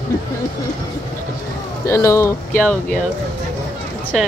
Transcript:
चलो क्या हो गया, अच्छा है।